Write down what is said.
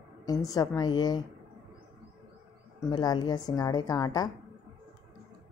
इन सब में ये मिला लिया सिंगाड़े का आटा।